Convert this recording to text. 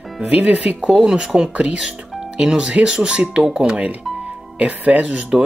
Vivificou-nos com Cristo e nos ressuscitou com Ele. Efésios 2,